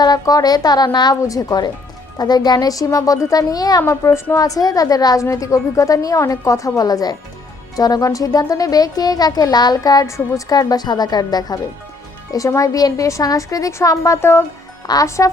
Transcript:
যারা করে তারা না বুঝে করে। তাদের জ্ঞানের সীমাবদ্ধতা নিয়ে আমার প্রশ্ন আছে, তাদের রাজনৈতিক অভিজ্ঞতা নিয়ে অনেক কথা বলা যায়। জনগণ সিদ্ধান্ত নেবে কে কাকে লাল কার্ড, সবুজ কার্ড বা সাদা কার্ড দেখাবে। এ সময় বিএনপির সাংস্কৃতিক সম্পাদক আশরাফ।